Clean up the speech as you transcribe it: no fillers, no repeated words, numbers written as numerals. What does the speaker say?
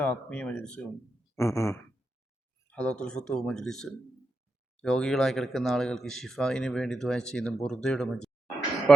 ആത്മീയ മജ്ലിസുകളുണ്ട്. ഹദറത്തുൽ ഫുത്തൂഹ് മജ്ലിസ്, രോഗികളായി കിടക്കുന്ന ആളുകൾക്ക് ഷിഫായിന് വേണ്ടി ദുആ ചെയ്യുന്ന ബുർദയുടെ മജ്ലിസ്.